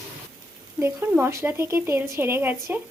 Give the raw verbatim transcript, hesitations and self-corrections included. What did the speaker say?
দেখুন, মশলা থেকে তেল ছেড়ে গেছে।